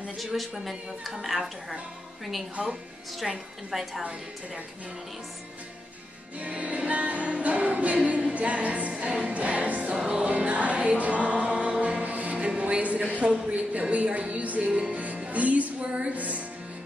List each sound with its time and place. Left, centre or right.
0.2 s speech: centre
2.6 s a woman's voice: right
3.2 s speech: centre
6.4 s music: right
8.9 s music: right